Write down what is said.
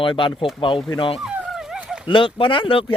น้อยบ้านโคกเวาพี่น้อง เลิกบ่นะเลิก.